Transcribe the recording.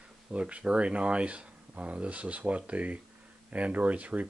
Looks very nice. This is what the Android 3.